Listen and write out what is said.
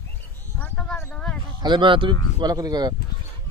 হালিমা, তুমি ভালো করে করো।